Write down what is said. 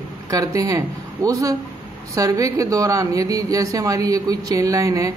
करते हैं। उस सर्वे के दौरान यदि जैसे हमारी ये कोई चेन लाइन है।